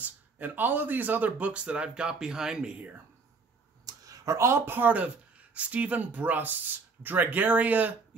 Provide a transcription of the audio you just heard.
And all of these other books that I've got behind me here are all part of Steven Brust's Dragaria